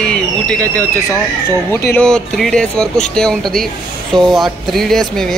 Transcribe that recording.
ఊటీకి అయితే వచ్చేసాం. సో ఊటీలో 3 డేస్ వరకు స్టే ఉంటుంది. సో ఆ 3 డేస్ మేము